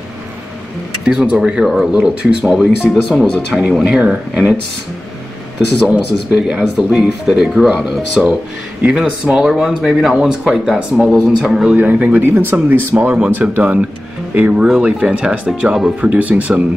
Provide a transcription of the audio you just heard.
These ones over here are a little too small, but you can see this one was a tiny one here, and this is almost as big as the leaf that it grew out of. So even the smaller ones, maybe not ones quite that small, those ones haven't really done anything, but even some of these smaller ones have done a really fantastic job of producing some